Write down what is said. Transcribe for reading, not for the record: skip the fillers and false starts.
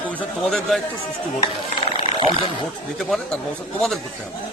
Commission তোমাদের দায়িত্ব সুষ্ঠু ভোট করা, মানুষ যেন ভোট দিতে পারে তার ব্যবস্থা তোমাদের করতে হবে।